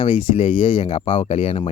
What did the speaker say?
வயசுலேயே எங்கள் அப்பாவை கல்யாணம்.